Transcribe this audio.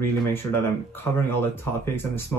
Really make sure that I'm covering all the topics and the small